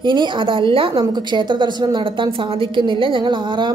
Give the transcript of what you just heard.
ഇനി അതല്ല, നമുക്ക് ക്ഷേത്ര ദർശനം നടത്താൻ സാധിക്കുന്നില്ല, ഞങ്ങൾ 6-ാം